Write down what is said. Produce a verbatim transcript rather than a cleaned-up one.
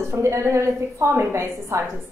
From the early Neolithic farming-based societies.